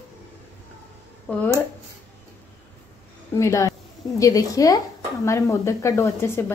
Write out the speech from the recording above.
और मिला। ये देखिए हमारे मोदक का डो अच्छे से बन।